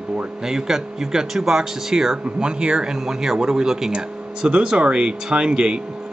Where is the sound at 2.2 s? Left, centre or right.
Right.